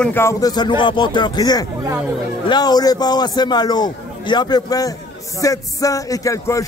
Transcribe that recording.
Ça ne nous rapporte rien. Là, au départ à Saint-Malo, il y a à peu près 700 et quelques.